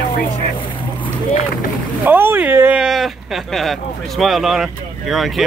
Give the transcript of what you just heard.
Oh yeah! Smile, Donna. You're on camera.